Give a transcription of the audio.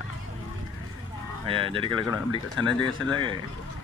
Ya, jadi kalau korang nak beli kat sana je saudara.